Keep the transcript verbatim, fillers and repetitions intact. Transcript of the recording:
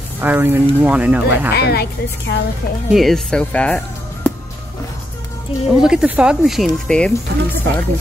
I don't even want to know what happened. I like this cow. Look at him. He is so fat. Oh, look at the fog machines, babe. These fog machines.